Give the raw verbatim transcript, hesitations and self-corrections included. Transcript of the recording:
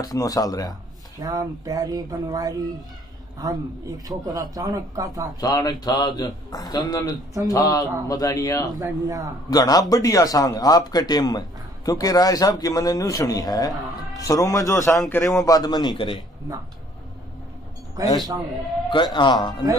आठ नौ साल रहा। श्याम प्यारे बनवारी, हम एक छोकरा चाणक का था, चाणक था, चंदन था, मदानिया मदानिया। घना बढ़िया सांग आपके टेम में, क्योंकि राय साहब की मैंने नहीं सुनी है, शुरू में जो सांग करे वो बाद में नहीं करे ना। कई सांग हाँ।